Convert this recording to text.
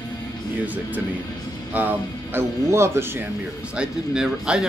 music to me. I love the Shan Mirrors. I never